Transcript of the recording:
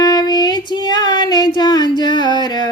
વીછિયાને ઝાંઝર.